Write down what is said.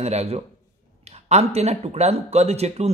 રાખજો. આમ તેના ટુકડાનું કદ જેટલું.